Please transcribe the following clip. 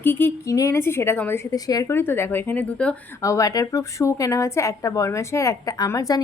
কী কী কিনে এনেছি সেটা তোমাদের সাথে শেয়ার করি। তো দেখো, এখানে দুটো ওয়াটারপ্রুফ শু কেনা হয়েছে, একটা বরমাসের একটা আমার। জানি।